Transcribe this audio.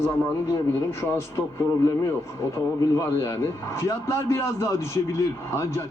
Zamanı diyebilirim. Şu an stok problemi yok. Otomobil var yani. Fiyatlar biraz daha düşebilir. Ancak